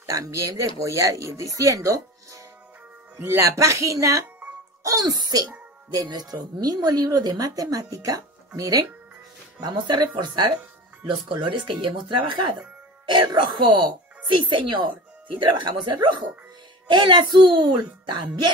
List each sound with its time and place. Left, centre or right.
0.0 s speech: right
3.2 s speech: right
5.0 s a child's voice: right
9.6 s speech: right
11.1 s speech: right
14.5 s speech: right